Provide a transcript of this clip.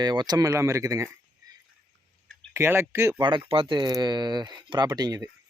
ஒச்சம் இல்லாமல் இருக்குதுங்க. கிழக்கு வடக்கு பார்த்து ப்ராப்பர்ட்டிங்க இது.